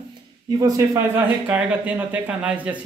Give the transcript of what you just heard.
E você faz a recarga tendo até canais de